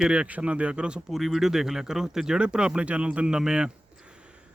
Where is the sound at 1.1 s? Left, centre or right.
Centre.